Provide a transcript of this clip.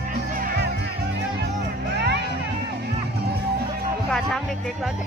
ดูค่ะช้างเด็กๆเราจะ